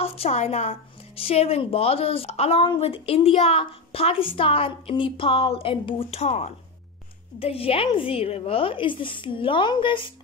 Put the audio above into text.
Of China, sharing borders along with India, Pakistan, Nepal and Bhutan. The Yangtze River is the longest